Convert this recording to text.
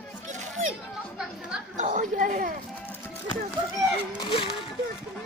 Oh yeah!